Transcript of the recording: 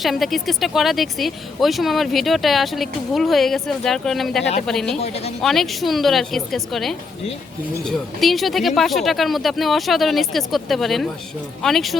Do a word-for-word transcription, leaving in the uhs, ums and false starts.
আমি তাকে স্কেচটা করা দেখছি, ওই সময় আমার ভিডিওটা আসলে একটু ভুল হয়ে গেছে, যার কারণে আমি দেখাতে পারিনি। অনেক সুন্দর আর কি স্কেচ করে। তিনশো থেকে পাঁচশো টাকার মধ্যে আপনি অসাধারণ স্কেচ করতে পারেন, অনেক সুন্দর।